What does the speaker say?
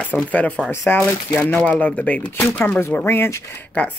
Some feta for our salads. Y'all know I love the baby cucumbers with ranch. Got